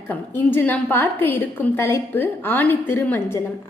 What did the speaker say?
இன்று நாம் பார்க்க இருக்கும் தலைப்பு ஆனி திருமஞ்சனம்.